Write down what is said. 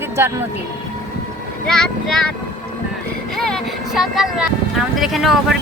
জন্মদিন। রাত রাত, হ্যাঁ, সকাল রাত। আমাদের এখানে ওভার।